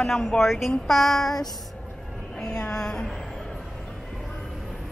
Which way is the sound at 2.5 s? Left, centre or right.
Centre.